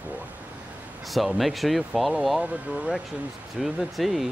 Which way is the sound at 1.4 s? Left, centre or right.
Centre.